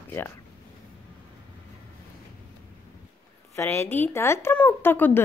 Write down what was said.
Freddy, da ne trebamo tako.